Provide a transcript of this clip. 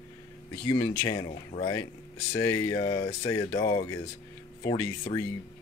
The human channel, right? Say a dog is 43.